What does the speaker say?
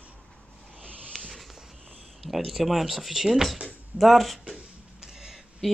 Adică mai am suficient, dar